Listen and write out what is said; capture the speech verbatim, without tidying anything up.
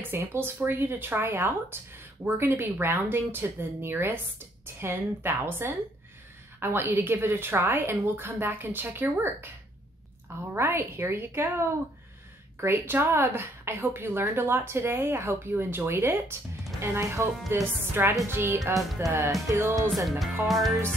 Examples for you to try out. We're gonna be rounding to the nearest ten thousand. I want you to give it a try and we'll come back and check your work. All right, here you go. Great job. I hope you learned a lot today. I hope you enjoyed it. And I hope this strategy of the hills and the cars